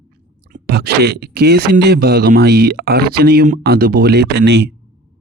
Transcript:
പക്ഷേ കേസിന്റെ ഭാഗമായി അർച്ചനയും അതുപോലെ തന്നെ.